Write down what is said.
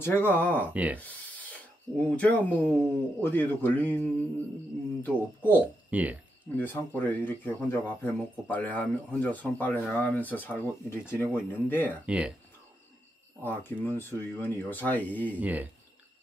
제가 예. 제가 뭐 어디에도 걸림도 없고 예. 근데 산골에 이렇게 혼자 밥해 먹고 빨래하면 혼자 손 빨래하면서 살고 이렇게 지내고 있는데 예. 아, 김문수 의원이 요사이 예.